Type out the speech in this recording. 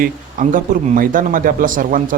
अंगापूर मैदानामध्ये आपला सर्वांचा.